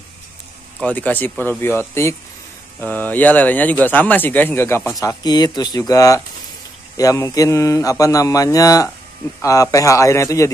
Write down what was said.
Kalau dikasih probiotik ya lelenya juga sama sih guys, nggak gampang sakit. Terus juga ya mungkin apa namanya pH airnya itu jadi